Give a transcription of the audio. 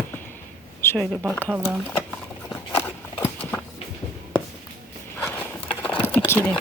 Şöyle bakalım. İkili.